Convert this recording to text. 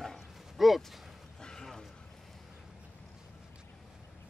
Good.